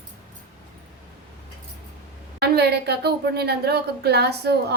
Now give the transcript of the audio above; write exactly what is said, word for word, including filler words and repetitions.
Pan వేడెక్కాక ఇప్పుడు నేను అందులో ఒక గ్లాసు.